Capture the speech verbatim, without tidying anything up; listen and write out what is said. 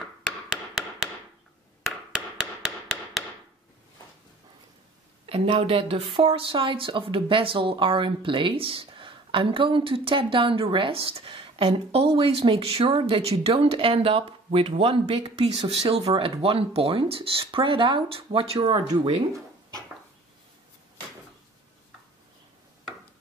And now that the four sides of the bezel are in place, I'm going to tap down the rest, and always make sure that you don't end up with one big piece of silver at one point. Spread out what you are doing.